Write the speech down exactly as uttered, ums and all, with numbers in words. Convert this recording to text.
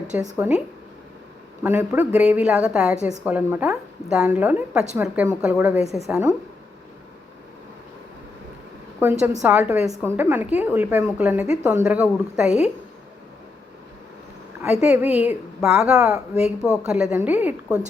చేసుకొని మనం ఇప్పుడు గ్రేవీ లాగా తయారు చేసుకోవాలన్నమాట. దానిలోని పచ్చిమిరపకాయ ముక్కలు కూడా వేసేసాను. కొంచెం సాల్ట్ వేసుకుంటే మనకి ఉల్లిపాయ ముక్కలు అనేది తొందరగా ఉడుకుతాయి. అయితే ఇవి బాగా వేగిపోక్కర్లేదండి, కొంచెం.